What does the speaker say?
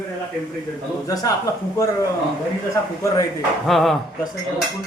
याला टेम्परेचर, जसा आपला कुकर घरी जसा कुकर राहते, हा हा तसं याला पण.